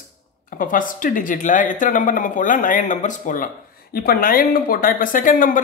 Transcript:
அப்போ ஃபஸ்ட்டு டிஜிட்டில் எத்தனை நம்பர் நம்ம போடலாம்? 9 நம்பர்ஸ் போடலாம். இப்போ 9ன்னு போட்டால் இப்போ செகண்ட் நம்பர்.